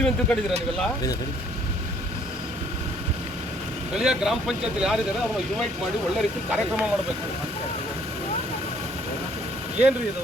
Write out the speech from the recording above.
ಅಂತ ತಿಳ್ಕೊಂಡಿದ್ದೀರಾ ನೀವೆಲ್ಲ? ಸ್ಥಳೀಯ ಗ್ರಾಮ ಪಂಚಾಯತ್ ಯಾರಿದ್ದಾರೆ ಅವ್ರನ್ನ ಇನ್ವೈಟ್ ಮಾಡಿ ಒಳ್ಳೆ ರೀತಿ ಕಾರ್ಯಕ್ರಮ ಮಾಡಬೇಕು. ಏನ್ರಿ ಇದು?